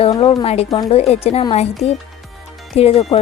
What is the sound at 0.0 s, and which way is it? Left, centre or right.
A woman's voice, centre.